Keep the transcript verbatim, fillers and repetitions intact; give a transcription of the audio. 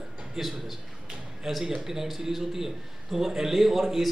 इस वजह से। ऐसे ही एक्टिनाइड सीरीज होती है, तो वो एल ए और ए।